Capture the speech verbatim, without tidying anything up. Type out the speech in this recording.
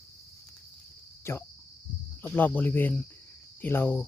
เจาะ รอบๆบริเวณ ที่เรา